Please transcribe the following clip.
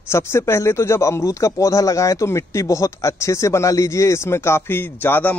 सबसे पहले तो जब अमरूद का पौधा लगाएं तो मिट्टी बहुत अच्छे से बना लीजिए। इसमें काफ़ी ज़्यादा